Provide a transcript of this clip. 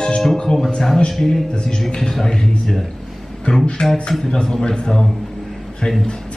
Das Stück, das wir zusammen spielen, das ist wirklich eigentlich unser Grundstein für das, was wir jetzt da können.